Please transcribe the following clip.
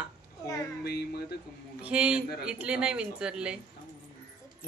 हे इथले नाही विंचरले.